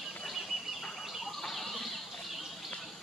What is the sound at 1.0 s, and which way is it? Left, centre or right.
Bird, centre.